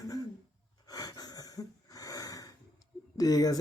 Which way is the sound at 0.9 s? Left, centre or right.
Left.